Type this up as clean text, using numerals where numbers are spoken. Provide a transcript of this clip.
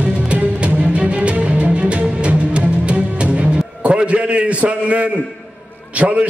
Kocaeli insanının